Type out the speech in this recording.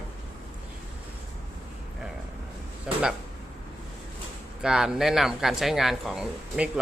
สำหรับ การแนะนำการใช้งานของมิก